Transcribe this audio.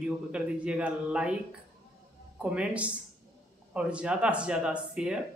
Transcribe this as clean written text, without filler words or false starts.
Video को कर दीजिएगा लाइक, कमेंट्स और ज़्यादा से ज़्यादा शेयर।